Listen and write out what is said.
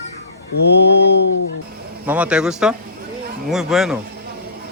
오. Mamá, ¿te gusta? Muy bueno.